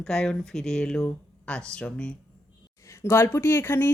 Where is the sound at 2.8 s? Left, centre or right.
Left.